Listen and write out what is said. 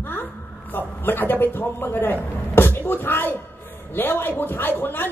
ฮะ ก็มันอาจจะเป็นทอมบ้างก็ได้ เป็นผู้ชาย แล้วไอ้ผู้ชายคนนั้น